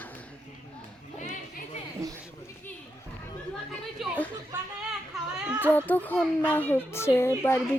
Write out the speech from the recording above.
যতক্ষণ না হচ্ছে।